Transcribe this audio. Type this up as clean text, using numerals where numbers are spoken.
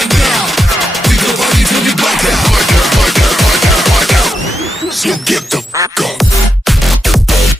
Down. We gon' party till we black out. So get the fuck up.